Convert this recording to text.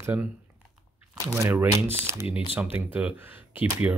When it rains, you need something to keep your